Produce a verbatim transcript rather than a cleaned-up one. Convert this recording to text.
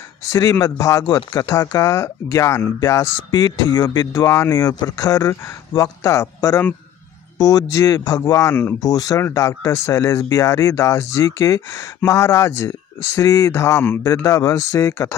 श्रीमद्भागवत कथा का ज्ञान व्यासपीठ एवं विद्वान एवं प्रखर वक्ता परम पूज्य भगवान भूषण डॉक्टर शैलेश बिहारी दास जी के महाराज श्री धाम वृंदावन से कथा।